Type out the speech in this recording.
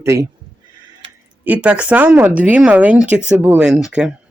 І так само дві маленькі цибулинки.